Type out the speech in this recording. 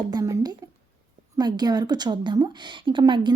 చూద్దామండి, మగ్గే వరకు చూద్దాము. ఇంకా మగ్గిన.